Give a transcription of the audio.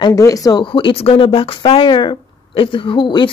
And it's gonna backfire. It's